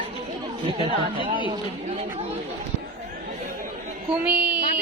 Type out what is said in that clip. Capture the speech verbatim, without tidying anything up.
কুমির।